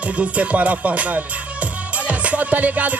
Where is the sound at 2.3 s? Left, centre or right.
Right.